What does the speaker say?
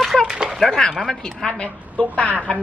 แล้วถามว่ามันผิดพลาดไหมตุ๊กตาคำ